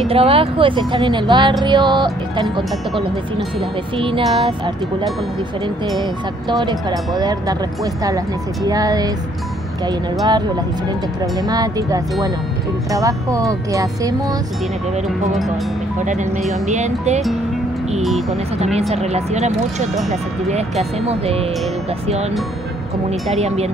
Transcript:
Mi trabajo es estar en el barrio, estar en contacto con los vecinos y las vecinas, articular con los diferentes actores para poder dar respuesta a las necesidades que hay en el barrio, las diferentes problemáticas. Y bueno, el trabajo que hacemos tiene que ver un poco con mejorar el medio ambiente y con eso también se relaciona mucho todas las actividades que hacemos de educación comunitaria ambiental.